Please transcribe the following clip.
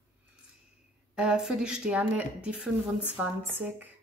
Für die Sterne die 25.